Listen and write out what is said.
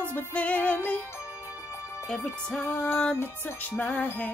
Within me every time you touch my hand.